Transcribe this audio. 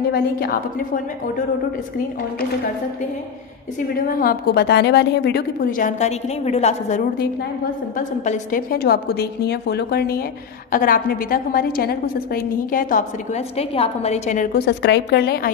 वाले हैं कि आप अपने फ़ोन में auto rotate screen on कैसे कर सकते हैं। इसी वीडियो में हम आपको बताने वाले हैं। वीडियो की पूरी जानकारी के लिए वीडियो लास्ट ज़रूर देखना है। बहुत simple simple step हैं जो आपको देखनी है, फॉलो करनी है। अगर आपने अभी तक हमारे चैनल को सब्सक्राइब नहीं किया है तो आपसे रिक्वेस्ट है कि आप हमारे चैनल को सब्सक्राइब कर लें।